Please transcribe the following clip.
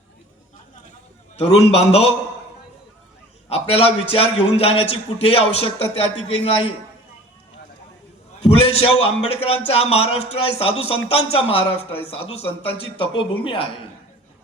तरुण बांधव, आपल्याला विचार घेऊन जाण्याची कुठेही आवश्यकता त्या ठिकाणी नाही. फुले शाहू आंबेडकरांचा हा महाराष्ट्र आहे, साधू संतांचा महाराष्ट्र आहे, साधू संतांची तपोभूमी आहे.